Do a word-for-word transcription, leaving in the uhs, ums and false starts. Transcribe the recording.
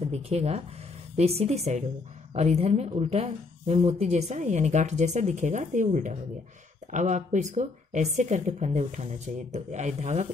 दिखेगा तो ये सीधी साइड होगा और इधर में उल्टा में मोती जैसा यानी गांठ जैसा दिखेगा तो ये उल्टा हो गया। तो अब आपको इसको ऐसे करके फंदे उठाना चाहिए। तो धागा को।